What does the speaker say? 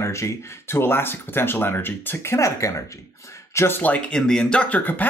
Energy to elastic potential energy to kinetic energy. Just like in the inductor capacitor.